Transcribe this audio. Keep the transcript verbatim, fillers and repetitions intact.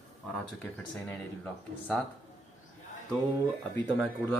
और आ चुके हैं फिर से नए डेली ब्लॉग के साथ। तो अभी तो मैं कोटद्वार।